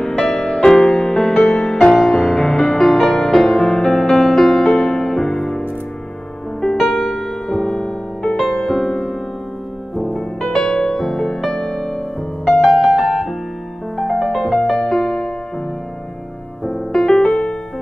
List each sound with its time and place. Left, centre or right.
0.0 s music: centre
8.7 s music: centre
10.1 s music: centre
12.4 s music: centre
16.6 s piano: centre
17.3 s music: left